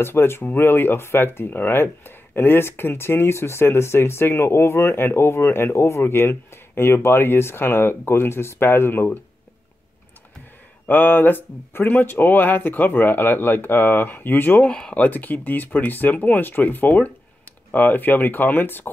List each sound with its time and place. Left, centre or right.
0.0 s speech: left
10.9 s speech: left
14.7 s speech: centre
15.0 s speech: left